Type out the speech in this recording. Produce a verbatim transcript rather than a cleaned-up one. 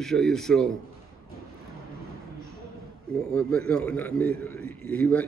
Shel Yisrael. No, no, I mean, he went.